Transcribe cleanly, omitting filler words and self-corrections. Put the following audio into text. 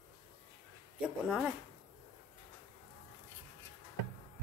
Chất của nó này.